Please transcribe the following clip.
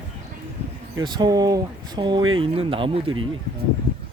서호에 있는 나무들이.